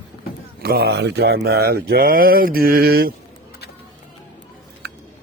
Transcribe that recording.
Gargamel geldi.